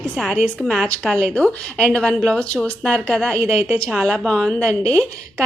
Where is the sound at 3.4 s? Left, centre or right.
Right.